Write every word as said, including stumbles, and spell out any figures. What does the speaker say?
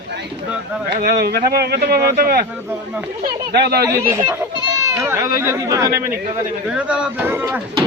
দাও, দাও, ব্যথা পাবো, ব্যথা পাবো, ব্যথা পাবো। দাও দাও, এই যে, এই যে, দাও দাও, এই যে, দাদা নেবে নি, দাদা নেবে নি।